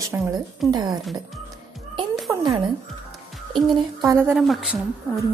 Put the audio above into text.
പ്രശ്നങ്ങൾ ഉണ്ടാകാറുണ്ട്. എന്തുകൊണ്ടാണ് ഇങ്ങനെ പലതരം ഭക്ഷണം ഒരു